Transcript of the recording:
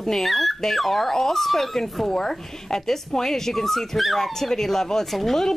Now, they are all spoken for. At this point, as you can see through their activity level, it's a little